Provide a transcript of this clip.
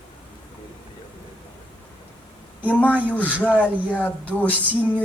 І маю жаль я до осінньої.